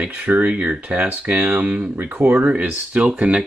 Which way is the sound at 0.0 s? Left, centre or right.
Right.